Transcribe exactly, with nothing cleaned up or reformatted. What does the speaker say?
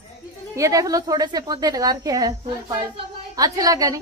ये देख लो, थोड़े से पौधे लगा रखे हैं, फूल फाल अच्छे लगे नहीं।